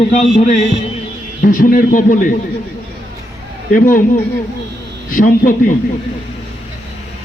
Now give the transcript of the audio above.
কাল ধরে দূষণের কবলে এবং সম্প্রতি।